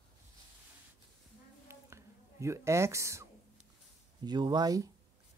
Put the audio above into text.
यो x, यो वाइ।